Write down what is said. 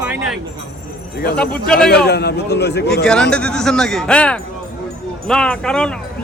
কথা বুঝতে কি গ্যারান্টি দিতেছেন নাকি? হ্যাঁ, না, কারণ।